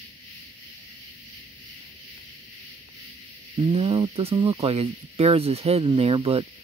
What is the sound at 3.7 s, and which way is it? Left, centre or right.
Speech, centre.